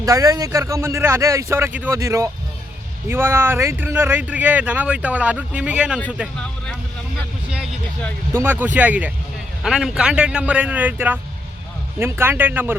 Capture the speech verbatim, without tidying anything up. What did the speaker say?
ದಳ್ಳಳ್ಳಿ ಕರ್ಕೊಂಬಂದಿದ್ರೆ ಅದೇ ಐದು ಸಾವಿರ ಕಿತ್ಕೋದಿರು. ಇವಾಗ ರೈತರಿಂದ ರೈತರಿಗೆ ದನ ಹೋಯ್ತಾವಲ್ಲ, ಅದಕ್ಕೆ ನಿಮಗೇನು ಅನಿಸುತ್ತೆ? ತುಂಬ ಖುಷಿಯಾಗಿದೆ. ಅಣ್ಣ, ನಿಮ್ಮ ಕಾಂಟ್ಯಾಕ್ಟ್ ನಂಬರ್ ಏನು ಹೇಳ್ತೀರಾ? ನಿಮ್ಮ ಕಾಂಟ್ಯಾಕ್ಟ್ ನಂಬರು?